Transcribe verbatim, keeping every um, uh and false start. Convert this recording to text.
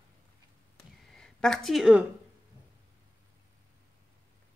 Partie E.